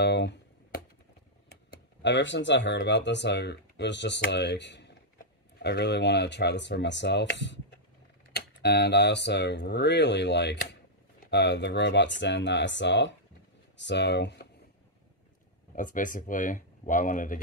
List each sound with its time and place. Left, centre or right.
0.0 s a sound: left
2.0 s speech: left
15.7 s speech: left